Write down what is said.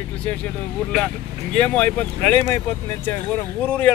ఇట్లా చేసాడు, ఊర్లో ఇంకేమో అయిపోతుంది, ప్రళయం అయిపోతుంది అని ఊరూరు.